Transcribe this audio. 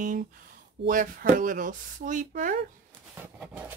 With her little sleeper.